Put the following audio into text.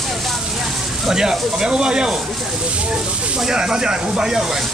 肉只，后壁阁肉只无？肉只来，肉只来，有肉只有来。